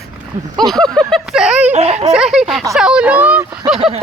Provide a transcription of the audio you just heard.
Say, sa ulo.